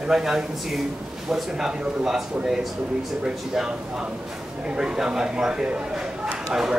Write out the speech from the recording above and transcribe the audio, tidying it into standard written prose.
And right now you can see what's been happening over the last 4 days, the weeks it breaks you down. You can break it down by market, by where.